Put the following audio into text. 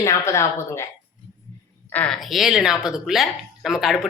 40 ஆக போகுதுங்க. 7:40க்குள்ளே நமக்கு அடுப்பு.